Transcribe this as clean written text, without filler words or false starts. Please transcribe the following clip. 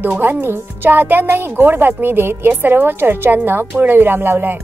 दोघांनी चाहत्यांनाही गोड बातमी देत या सर्व चर्चांना पूर्णविराम लावलाय.